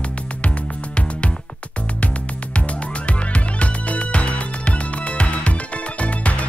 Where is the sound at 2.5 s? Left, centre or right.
Left.